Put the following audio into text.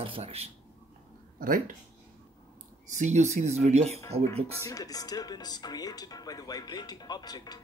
Fraction, right? See, you see this video, how it looks. Till the disturbance created by the vibrating object.